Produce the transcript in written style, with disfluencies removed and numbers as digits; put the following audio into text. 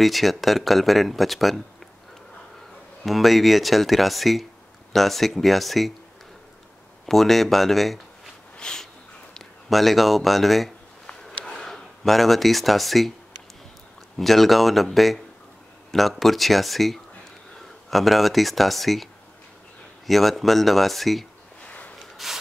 76, Kalparan 55, Mumbai VHL 83, Nashik 82, Pune 92, Malegaon 92, Baramati 87, Jalgaon 90, Nagpur 86, Amravati 87, Yavatmal 89।